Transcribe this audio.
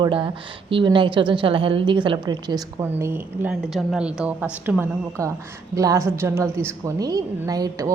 కూడా ఈ వినాయక చవితిని చాలా హెల్తీగా సెలబ్రేట్ చేసుకోండి. ఇలాంటి జొన్నలతో ఫస్ట్ మనం ఒక గ్లాసు జొన్నలు తీసుకొని నైట్.